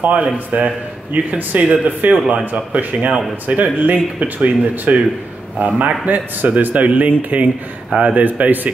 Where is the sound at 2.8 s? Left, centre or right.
Right.